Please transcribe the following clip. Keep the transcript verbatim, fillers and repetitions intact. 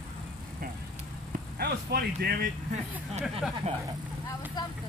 That was funny, damn it. That was something.